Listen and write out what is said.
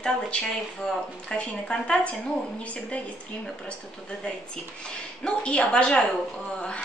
Чай в кофейной кантате, но не всегда есть время просто туда дойти. Ну и обожаю.